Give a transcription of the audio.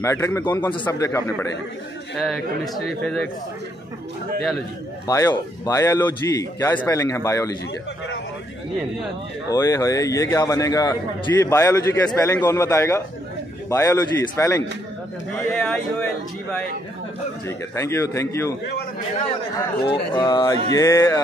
Matric में कौन कौन से सब्जेक्ट आपने पढ़े हैं? Chemistry, physics, biology. Biology क्या स्पेलिंग है बायोलॉजी के? ओए होए, ये क्या बनेगा जी? बायोलॉजी के स्पेलिंग कौन बताएगा? Biology spelling BAIOLGY। ठीक है, thank you, thank you. तो ये।